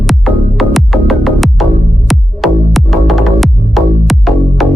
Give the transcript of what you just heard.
(no speech)